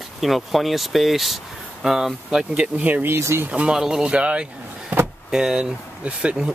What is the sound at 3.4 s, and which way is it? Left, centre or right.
Speech, right.